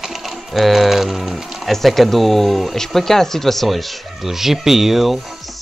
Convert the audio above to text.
Acerca do explicar as situações do GPU.